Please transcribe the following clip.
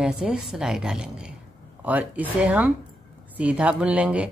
ऐसे सिलाई डालेंगे और इसे हम सीधा बुन लेंगे।